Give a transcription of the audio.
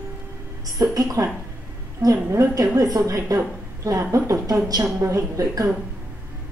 Sự kích hoạt nhằm lôi kéo người dùng hành động là bước đầu tiên trong mô hình lưỡi câu.